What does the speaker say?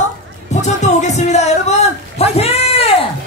포천 또 오겠습니다. 여러분 화이팅!